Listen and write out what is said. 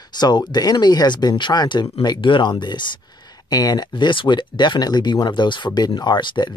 So the enemy has been trying to make good on this, and this would definitely be one of those forbidden arts that